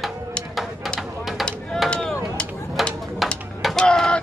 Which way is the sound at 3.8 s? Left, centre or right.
Centre.